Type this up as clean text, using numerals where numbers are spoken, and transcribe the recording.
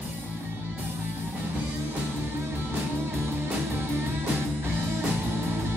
(no speech)